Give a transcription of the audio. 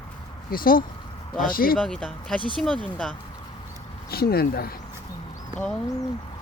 그래서 와, 다시 대박이다. 다시 심어준다. 심는다. 어우.